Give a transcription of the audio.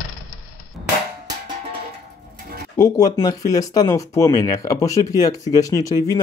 Układ na chwilę stanął w płomieniach, a po szybkiej akcji gaśniczej wino